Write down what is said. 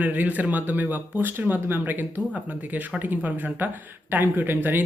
রিলসের মাধ্যমে বা পোস্টের মাধ্যমে আমরা কিন্তু আপনাদেরকে সঠিক ইনফরমেশনটা time to time জানিয়ে।